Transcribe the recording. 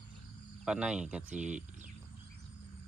ปลาในก็สิ